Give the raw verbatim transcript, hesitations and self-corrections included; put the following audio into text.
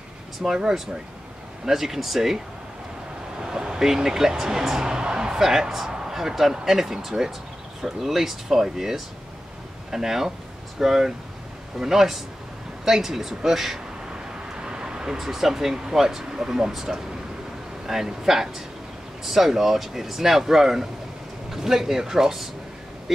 It's my rosemary, and as you can see, I've been neglecting it. In fact, I haven't done anything to it for at least five years, and now it's grown from a nice dainty little bush into something quite of a monster. And in fact, it's so large it has now grown completely across.